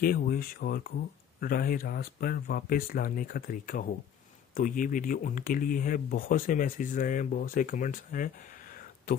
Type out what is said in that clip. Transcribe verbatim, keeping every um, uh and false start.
हुए शौहर को राह रास्त पर वापस लाने का तरीका हो। तो ये वीडियो उनके लिए है। बहुत से मैसेज आए हैं, बहुत से कमेंट्स आए हैं। तो।